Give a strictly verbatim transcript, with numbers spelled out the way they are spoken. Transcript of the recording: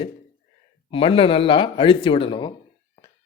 மண்ணை நல்லா அழுத்தி விடணும்.